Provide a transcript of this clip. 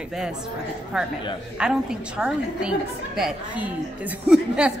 Best for the department. Yes. I don't think Charlie thinks that he is best.